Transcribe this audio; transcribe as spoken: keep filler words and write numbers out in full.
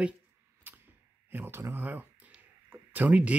Hamilton, Ohio. Tony D.